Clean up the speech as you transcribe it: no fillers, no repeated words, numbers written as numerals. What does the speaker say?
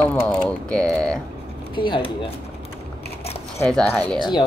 冇嘅 P 系列啊，車仔系列啊。知有。